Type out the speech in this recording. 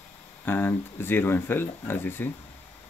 And 0 infill, as you see.